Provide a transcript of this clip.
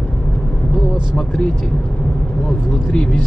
Ну вот, смотрите, вон внутри везде.